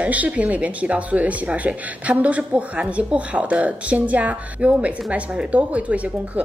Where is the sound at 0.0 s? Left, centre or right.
Right.